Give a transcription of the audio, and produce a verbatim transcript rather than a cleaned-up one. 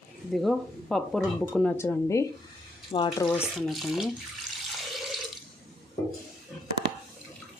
ఇదిగో పప్పు రుబ్బుకున్న చూడండి, వాటర్ పోస్తున్నా కొన్ని.